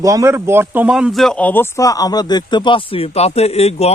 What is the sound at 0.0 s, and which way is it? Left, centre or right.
Speech, centre.